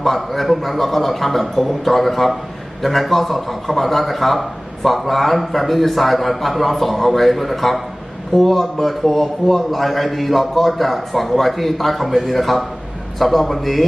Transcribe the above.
บัตรอะไรพวกนั้นเราก็เราทำแบบครบวงจรนะครับ ยังไงก็สอบถามเข้ามาได้นะครับ ฝากร้าน Family Design ร้านป้าพระราม2เอาไว้ด้วยนะครับ พวกเบอร์โทรพวก Line ID เราก็จะฝังเอาไว้ที่ใต้คอมเมนต์นี้นะครับสำหรับวันนี้